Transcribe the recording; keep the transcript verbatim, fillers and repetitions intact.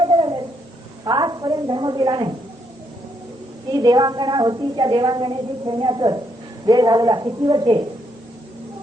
झाले. आजपर्यंत धर्म केला नाही. ती देवांगणा होती, त्या देवांगणेशी खेळण्यातच वेळ घालवला. किती वर्षे.